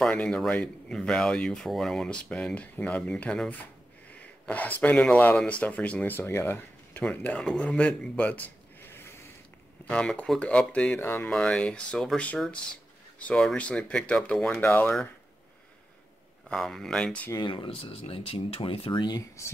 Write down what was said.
Finding the right value for what I want to spend. You know, I've been kind of spending a lot on this stuff recently, so I gotta tone it down a little bit. But a quick update on my silver certs. So I recently picked up the $1 19, what is this, 1923.